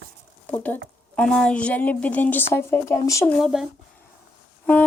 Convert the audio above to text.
Bu da ana 151. Sayfaya gelmişim la ben. Ha.